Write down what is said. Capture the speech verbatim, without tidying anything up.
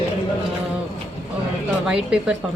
ఆ, ఒక white paper.